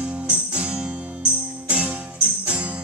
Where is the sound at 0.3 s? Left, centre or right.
Right.